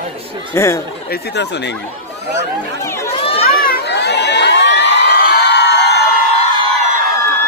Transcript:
ऐसी तरह सुनेंगी।